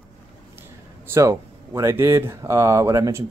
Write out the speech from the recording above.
So what I did, what I mentioned